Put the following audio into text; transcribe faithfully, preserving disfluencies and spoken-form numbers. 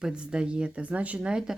Здаєте. Значить, знаєте,